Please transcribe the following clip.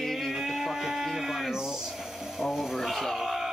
Baby with the fucking peanut butter all over himself.